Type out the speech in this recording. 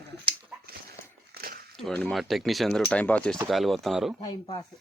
చూడండి, మా టెక్నీషియన్ అందరూ టైం పాస్ చేస్తూ కాయలు పోతున్నారు. Time pass.